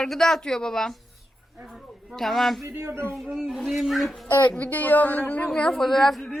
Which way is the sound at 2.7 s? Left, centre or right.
Right.